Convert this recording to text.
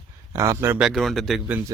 আপনার ব্যাকগ্রাউন্ডে দেখবেন যে।